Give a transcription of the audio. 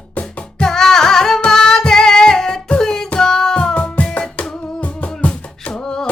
কার বাদে তুই জমে তুলু।